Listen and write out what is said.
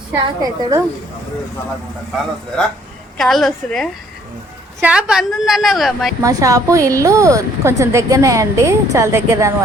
Shock అవుతాడు. కాళ్ళు వస్తున్నాయి. షాప్ అందుందన్నావు. మా షాపు ఇల్లు కొంచెం దగ్గరనే అండి, చాలా దగ్గర.